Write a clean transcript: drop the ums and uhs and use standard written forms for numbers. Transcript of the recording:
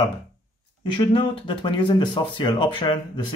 You should note that when using the SoftSerial option, the